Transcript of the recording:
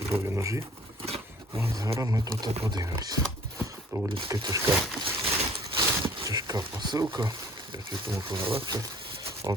Чудові ножі. От зараз ми тут подивимося. Доволі така тяжка, тяжка посилка. Я чуть думав, що вона легша.